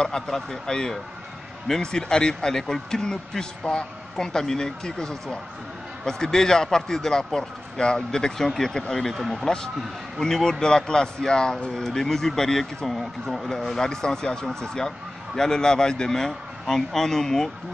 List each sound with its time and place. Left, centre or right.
0.0 s speech: centre
9.1 s speech: centre
9.8 s speech: centre